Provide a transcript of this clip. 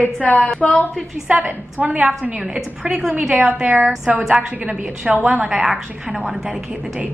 It's 12:57. It's 1 in the afternoon. It's a pretty gloomy day out there, so it's actually gonna be a chill one. Like, I actually kind of want to dedicate the day